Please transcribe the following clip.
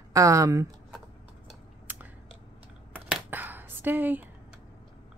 Stay.